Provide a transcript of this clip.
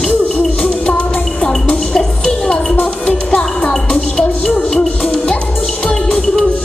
Жу-жу-жу, маленька мушка сіла з носика на вушко. Жу-жу-жу, я з мушкою дружу.